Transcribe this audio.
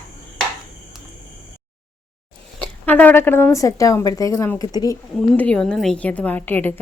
അതവിടെ കിടന്നൊന്ന് സെറ്റാകുമ്പോഴത്തേക്ക് നമുക്കിത്തിരി മുന്തിരി ഒന്ന് നെയ്ക്കകത്ത് വാട്ടിയെടുക്കാം.